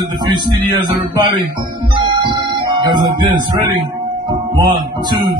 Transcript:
The Fuse Studios, everybody. Goes like this. Ready? 1, 2.